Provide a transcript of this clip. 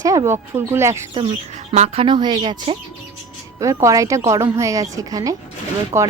আর বকফুলগুলো একসাথে মাখানো হয়ে গেছে। এবার কড়াইটা গরম হয়ে গেছে এখানে। এবার